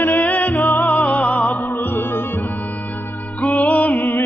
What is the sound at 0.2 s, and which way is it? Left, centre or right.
Music, left.